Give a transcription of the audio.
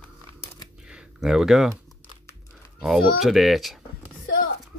There we go. All up to date. So.